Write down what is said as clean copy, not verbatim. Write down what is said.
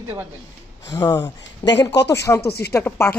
নিতে পারবেন। হ্যাঁ, দেখেন কত শান্তশিষ্ট একটা পাঠা।